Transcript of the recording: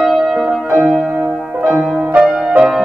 (no speech)